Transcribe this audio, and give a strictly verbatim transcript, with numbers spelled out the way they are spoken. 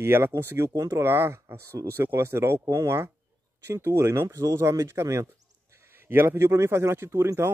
E ela conseguiu controlar a su-, o seu colesterol com a tintura e não precisou usar medicamento. E ela pediu para mim fazer uma tintura então.